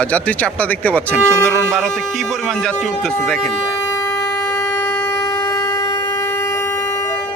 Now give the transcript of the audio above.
যাত্রীর চাপটা দেখতে পাচ্ছেন, সুন্দরবন 12-তে কি পরিমাণ যাত্রী উঠতেছে দেখেন।